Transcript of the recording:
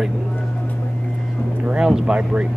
The ground's vibrating.